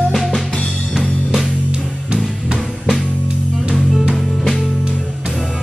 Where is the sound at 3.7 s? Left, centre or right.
Right.